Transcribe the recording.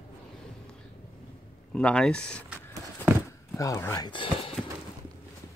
Nice. All right.